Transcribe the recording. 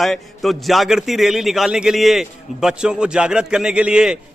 है। तो जागृति रैली निकालने के लिए, बच्चों को जागृत करने के लिए।